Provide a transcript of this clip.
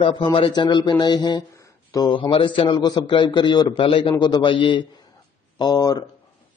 आप हमारे चैनल पे नए हैं तो हमारे इस चैनल को सब्सक्राइब करिए और बेल आइकन को दबाइए और।